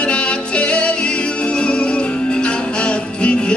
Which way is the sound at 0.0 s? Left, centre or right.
Left.